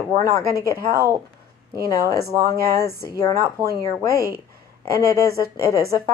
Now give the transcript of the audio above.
We're not going to get help, you know, as long as you're not pulling your weight. And it is a